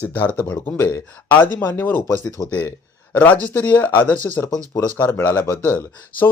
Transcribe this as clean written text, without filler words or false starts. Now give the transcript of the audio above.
सिद्धार्थ भडकुंबे आदी मान्यवर उपस्थित होते. राज्यस्तरीय आदर्श सरपंच पुरस्कार मिळाल्याबद्दल सौ.